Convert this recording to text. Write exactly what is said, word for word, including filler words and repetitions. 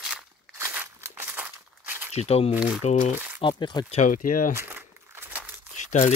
Chỉ tao mù đâu ốp cái khó chờ thế. Chỉ ta.